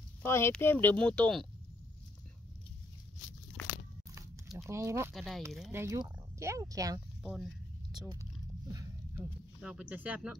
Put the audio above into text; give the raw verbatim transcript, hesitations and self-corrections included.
พ่อเฮ็ดเพียมเดือหมูตรง ดอกไงเนาะ ก็ได้อยู่เด้ ได้อยู่แข็งแข็ง ปนซุป เราไปจะแซ่บเนาะ